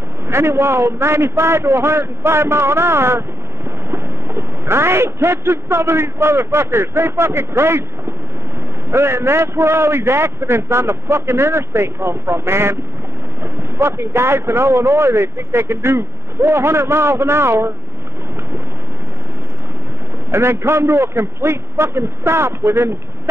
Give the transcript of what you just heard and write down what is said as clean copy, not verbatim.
Anyway, 95 to 105 mile an hour. And I ain't catching some of these motherfuckers. They fucking crazy. And that's where all these accidents on the fucking interstate come from, man. Fucking guys in Illinois, they think they can do 400 miles an hour and then come to a complete fucking stop within